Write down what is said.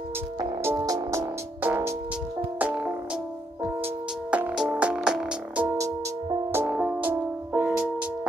(no speech)